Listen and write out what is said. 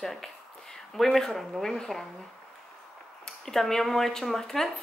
O sea que voy mejorando, voy mejorando. Y también hemos hecho más trenzas.